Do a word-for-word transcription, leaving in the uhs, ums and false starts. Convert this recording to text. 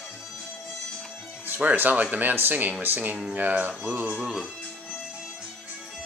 I swear it sounded like the man singing was singing uh, Lulu Lulu.